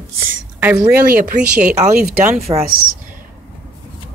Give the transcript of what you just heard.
I really appreciate all you've done for us.